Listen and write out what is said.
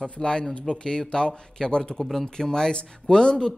offline, um desbloqueio e tal, que agora eu tô cobrando um pouquinho mais. Quando